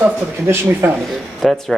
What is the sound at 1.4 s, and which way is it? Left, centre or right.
Speech, centre.